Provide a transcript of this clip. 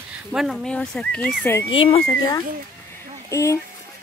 Bueno, amigos, aquí seguimos acá. Y